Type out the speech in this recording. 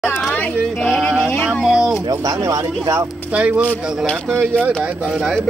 Nam mô. Ông thẳng đi mà đi chứ sao? Tây phương cực lạc thế giới đại từ đại.